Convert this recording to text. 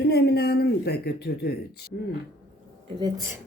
Dün Emine Hanım da götürdü. Evet.